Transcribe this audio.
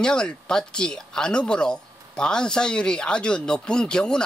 영향을 받지 않으므로 반사율이 아주 높은 경우나.